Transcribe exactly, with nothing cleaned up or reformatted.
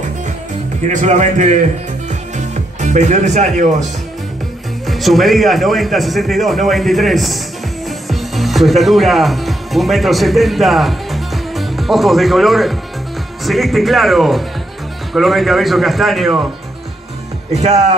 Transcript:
Tiene solamente veintitrés años. Sus medidas noventa, sesenta y dos, noventa y tres. Su estatura, un metro setenta. Ojos de color celeste claro. Color de cabello castaño. Está